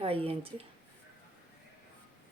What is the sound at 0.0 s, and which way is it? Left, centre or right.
Speech, right.